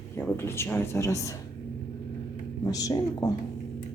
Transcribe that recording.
Я виключаю зараз машинку.